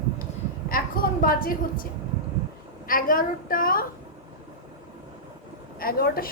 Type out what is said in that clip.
এখন বাজে হচ্ছে 11টা।